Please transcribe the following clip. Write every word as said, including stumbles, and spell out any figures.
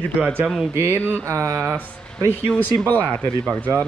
Gitu aja mungkin uh, review simple lah dari Bang John.